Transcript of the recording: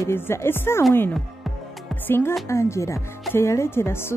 Essaawa eno singa Angela teyaleetera.